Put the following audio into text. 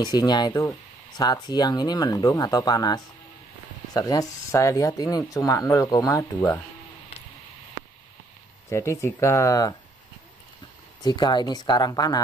Isinya itu saat siang ini mendung atau panas. Seharusnya saya lihat ini cuma 0,2. Jadi jika ini sekarang panas.